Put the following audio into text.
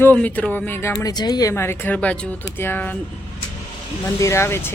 જો મિત્રો, અમે ગામડે જઈએ મારે ઘર બાજુ, તો ત્યાં મંદિર આવે છે.